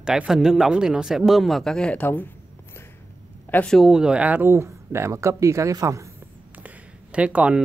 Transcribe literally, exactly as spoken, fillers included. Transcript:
Cái phần nước nóng thì nó sẽ bơm vào các cái hệ thống ép xê u rồi a u để mà cấp đi các cái phòng. Thế còn.